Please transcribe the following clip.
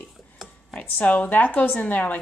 All right, so that goes in there like